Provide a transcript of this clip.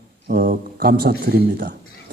감사드립니다.